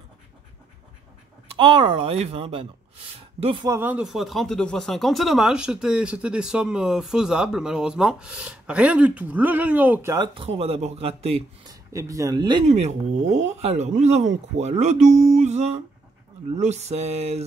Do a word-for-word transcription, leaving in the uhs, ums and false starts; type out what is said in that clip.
Oh là là, et vingt, ben non. deux fois vingt, deux fois trente et deux fois cinquante, c'est dommage, c'était, c'était des sommes faisables, malheureusement. Rien du tout. Le jeu numéro quatre, on va d'abord gratter, eh bien, les numéros. Alors, nous avons quoi? Le douze, le seize,